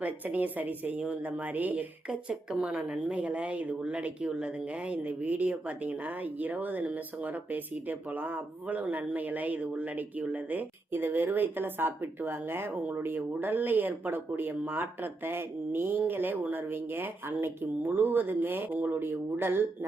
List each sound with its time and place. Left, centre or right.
0.0 s speech: right
2.0 s speech: right
2.8 s speech: right